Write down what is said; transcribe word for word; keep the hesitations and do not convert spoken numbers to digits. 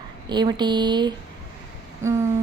ఏమిటి?